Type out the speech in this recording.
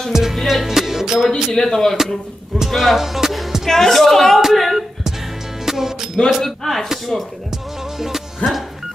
Мероприятии руководитель этого кружка. Что, блин? Ну это... А, это шутка, да?